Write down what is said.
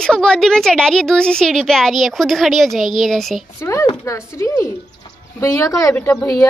इसको गोदी में चढ़ा रही है, दूसरी सीढ़ी पे आ रही है, खुद खड़ी हो जाएगी ये जैसे। नासरी भैया कहाँ है बेटा? भैया।